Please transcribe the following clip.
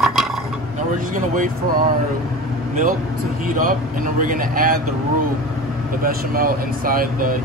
Now we're just gonna wait for our milk to heat up, and then we're gonna add the roux, the bechamel, inside the